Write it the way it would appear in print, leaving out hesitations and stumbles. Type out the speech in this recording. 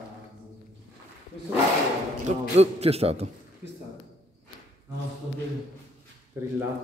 Questo Chi è stato? Chi è stato? No, sto bene. Per il latte.